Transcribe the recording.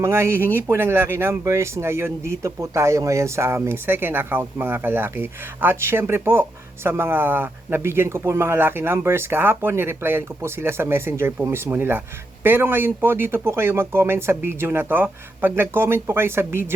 Mga hihingi po ng lucky numbers ngayon, dito po tayo ngayon sa aming second account, mga kalaki. At syempre po, sa mga nabigyan ko po mga lucky numbers kahapon, nireplyan ko po sila sa messenger po mismo nila. Pero ngayon po, dito po kayo mag-comment sa video na to. Pag nag-comment po kayo sa video